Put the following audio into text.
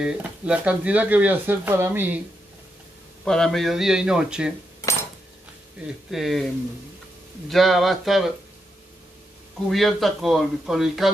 La cantidad que voy a hacer para mí, para mediodía y noche, ya va a estar cubierta con el caldo.